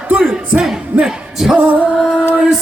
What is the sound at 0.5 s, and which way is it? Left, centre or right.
Music, right.